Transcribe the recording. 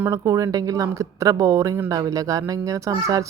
നമ്മുടെ കൂടെ ഉണ്ടെങ്കിൽ നമുക്ക് ഇത്ര ബോറിങ് ഉണ്ടാവില്ല. കാരണം ഇങ്ങനെ സംസാരിച്ച്.